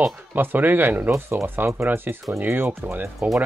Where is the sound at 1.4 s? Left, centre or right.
Right.